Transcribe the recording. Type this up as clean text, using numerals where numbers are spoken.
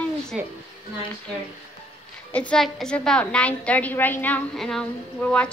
Time is it? 9:30. It's about 9:30 right now, and we're watching.